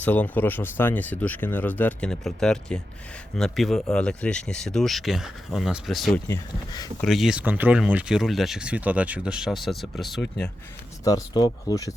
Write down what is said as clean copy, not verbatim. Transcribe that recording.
Салон в хорошому стані, сідушки не роздерті, не протерті. Напівелектричні сідушки у нас присутні. Круїз контроль, мультируль, датчик світла, датчик доща, все це присутнє. Старт-стоп, глушить.